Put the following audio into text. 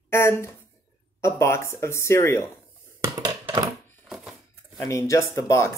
And a box of cereal. I mean, just the box.